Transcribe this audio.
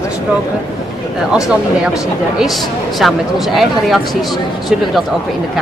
Gesproken. Als dan die reactie er is, samen met onze eigen reacties, zullen we dat ook weer in de